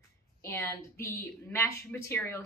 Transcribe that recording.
And the mesh material